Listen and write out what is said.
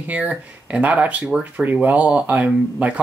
Here, and that actually worked pretty well. My